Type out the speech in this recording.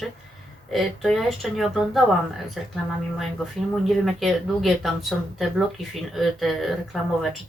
To ja jeszcze nie oglądałam z reklamami mojego filmu. Nie wiem, jakie długie tam są te bloki te reklamowe, czy